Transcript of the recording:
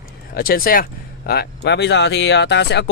Ở trên xe. Đấy, và bây giờ thì ta sẽ cùng.